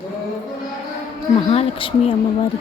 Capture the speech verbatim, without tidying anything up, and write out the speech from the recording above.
మహాలక్ష్మి అమ్మవారికి.